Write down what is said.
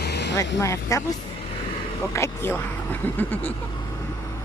Вот мой автобус укатил.